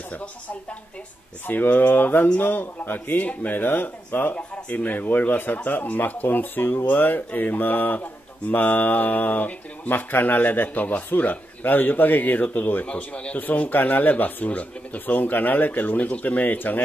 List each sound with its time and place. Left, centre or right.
0.1 s speech: left
1.4 s speech: left
12.8 s speech: left
13.4 s speech: left